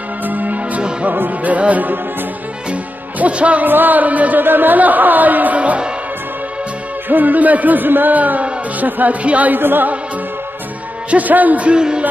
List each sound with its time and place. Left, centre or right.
0.2 s music: right
3.6 s a man's voice: right
4.4 s a man's voice: right
7.1 s a man's voice: right
9.2 s music: right
9.5 s music: right
11.1 s a man's voice: right
11.6 s speech: right